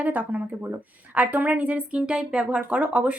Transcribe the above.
লাগে তখন আমাকে বলো। আর তোমরা নিজের স্কিন টাইপ ব্যবহার করো অবশ্যই।